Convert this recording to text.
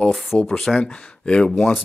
of 4%. Once